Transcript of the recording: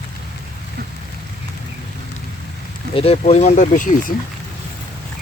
এটার পরিমাণটা বেশি হয়েছে।